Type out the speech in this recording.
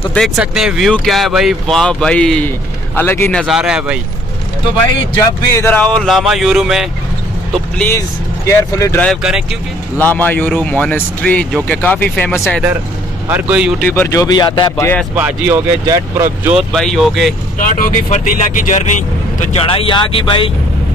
तो देख सकते हैं व्यू क्या है भाई, वाह भाई अलग ही नज़ारा है भाई। तो भाई जब भी इधर आओ लामायुरु में तो please carefully drive करें, क्योंकि लामायुरु मोनेस्ट्री जो कि काफ़ी फेमस है इधर, हर कोई यूट्यूबर जो भी आता है, JS भाजी हो गए, जट प्रभजोत भाई हो गए। स्टार्ट होगी फर्तीला की जर्नी, तो चढ़ाई आ गई भाई।